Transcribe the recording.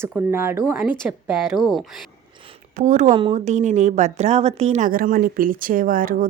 చేసుకున్నాడు అని చెప్పారు. పూర్వము దీనిని భద్రావతి నగరం అని పిలిచేవారు.